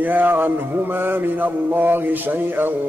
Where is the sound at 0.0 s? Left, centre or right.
Right.